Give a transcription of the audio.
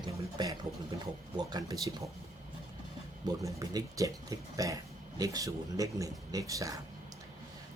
1เป็น8 6 1เป็น6บวกกันเป็น16บวก1เป็นเลข7เลข8เลข0เลข1เลข3